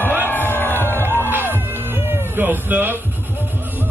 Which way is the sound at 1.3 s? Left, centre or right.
Right.